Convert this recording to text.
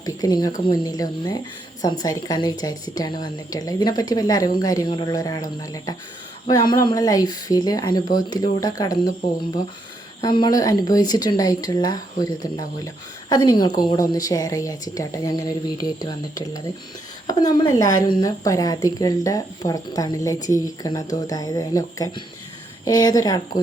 Topic നിങ്ങൾക്ക് മുന്നിലൊന്ന് സംസാരിക്കാമെന്ന് വിചാരിച്ചിട്ടാണ് വന്നിട്ടുള്ളത്. ഇതിനെപ്പറ്റി വല്ല അറിവും കാര്യങ്ങളുള്ള ഒരാളൊന്നുമല്ല കേട്ടോ. അപ്പോൾ നമ്മൾ നമ്മളെ ലൈഫിൽ അനുഭവത്തിലൂടെ കടന്നു പോകുമ്പോൾ നമ്മൾ അനുഭവിച്ചിട്ടുണ്ടായിട്ടുള്ള ഒരു ഇതുണ്ടാവുമല്ലോ, അത് നിങ്ങൾക്കും കൂടെ ഒന്ന് ഷെയർ ചെയ്യാച്ചിട്ടാട്ടോ ഞാൻ അങ്ങനെ ഒരു വീഡിയോ ആയിട്ട് വന്നിട്ടുള്ളത്. അപ്പോൾ നമ്മളെല്ലാവരും ഇന്ന് പരാതികളുടെ പുറത്താണല്ലേ ജീവിക്കണതോ, അതായത് അതിലൊക്കെ ഏതൊരാൾക്കും.